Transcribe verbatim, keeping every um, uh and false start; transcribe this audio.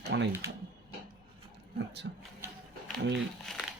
অনেক ভালো। আচ্ছা, আমি।